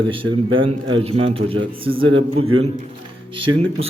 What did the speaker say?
Kardeşlerim, ben Ercüment Hoca. Sizlere bugün şirinlik.